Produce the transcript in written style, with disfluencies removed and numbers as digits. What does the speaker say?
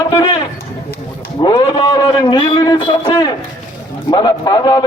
గోదావరి నీళ్లు తీసుకొచ్చి మన పాదాల.